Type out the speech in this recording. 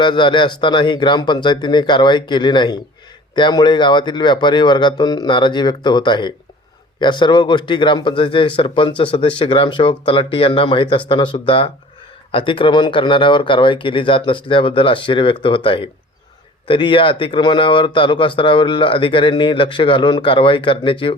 झाले असतानाही ग्रामपंचायतीने कारवाई केली नाही. त्यामुळे गावातील व्यापारी वर्गातून नाराजी व्यक्त होत आहे. या सर्व गोष्टी ग्रामपंचायतीचे सरपंच, सदस्य, ग्रामसेवक, तलाठी यांना माहीत असताना सुद्धा अतिक्रमण करणाऱ्यावर कारवाई केली जात नसल्याबद्दल आश्चर्य व्यक्त होत आहे. तरी या अतिक्रमणावर तालुका स्तरावरील अधिकाऱ्यांनी लक्ष घालून कारवाई करण्याची.